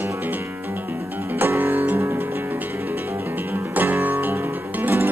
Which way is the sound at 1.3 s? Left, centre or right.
Right.